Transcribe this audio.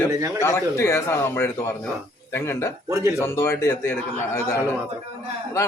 Correct കേസാണ് നമ്മുടെ അടുത്ത് പറഞ്ഞത്. തെങ്ങുണ്ട്, സ്വന്തമായിട്ട് ചെത്തിയെടുക്കുന്ന ഇതാണ്. മാത്രം. അതാണ്.